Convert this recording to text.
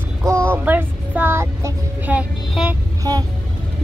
को बरसात है।